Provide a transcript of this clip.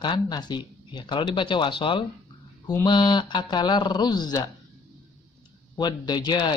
Nasi. Ya, kalau dibaca wasol, huma akalar ruzza wad.